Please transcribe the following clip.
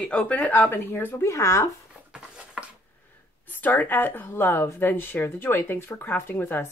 We open it up and here's what we have. Start at love, then share the joy. Thanks for crafting with us.